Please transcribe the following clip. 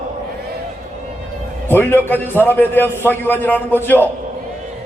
권력 가진 사람에 대한 수사기관이라는 거죠.